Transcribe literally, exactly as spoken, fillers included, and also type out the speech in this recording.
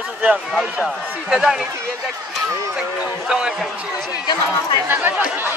是这样子，拿不下来。试着让你体验在在空中的感觉。你跟妈妈拍，难怪叫体验。